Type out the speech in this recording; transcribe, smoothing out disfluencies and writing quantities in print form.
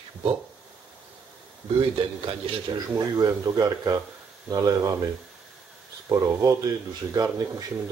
Bo były denka nieszczelne. Jak już mówiłem, do garka nalewamy sporo wody, duży garnek musimy.